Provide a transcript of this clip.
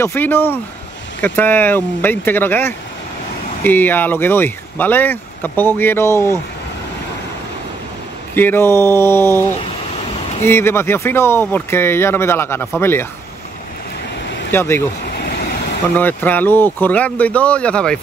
Fino, que este es un 20 creo que es, y a lo que doy, ¿vale? Tampoco quiero ir demasiado fino porque ya no me da la gana, familia. Ya os digo, con nuestra luz colgando y todo, ya sabéis.